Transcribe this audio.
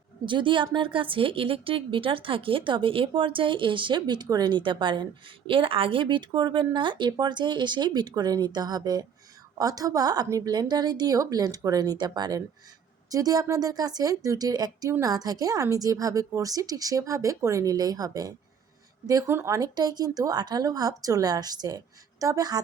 যদি আপনার কাছে ইলেকট্রিক বিটার থাকে তবে এ পর্যায়ে এসে বিট করে নিতে পারেন। এর আগে বিট করবেন না, এ পর্যায়ে এসেই বিট করে নিতে হবে। অথবা আপনি ব্লেন্ডারে দিয়েও ব্লেন্ড করে নিতে পারেন। যদি আপনাদের কাছে দুটির একটিও না থাকে, আমি যেভাবে করছি ঠিক সেভাবে করে নিলেই হবে। দেখুন অনেকটাই কিন্তু আঠালো ভাব চলে আসছে। তবে হাত